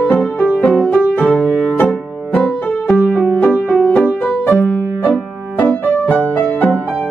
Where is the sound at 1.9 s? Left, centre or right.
Centre.